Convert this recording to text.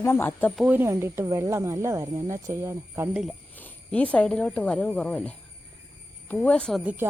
കാരണം അത്തപ്പൂവിന് വേണ്ടിയിട്ട് വെള്ളം നല്ലതായിരുന്നു. എന്നാ ചെയ്യാൻ കണ്ടില്ല. ഈ സൈഡിലോട്ട് വരവ് കുറവല്ലേ. പൂവെ ശ്രദ്ധിക്കുക.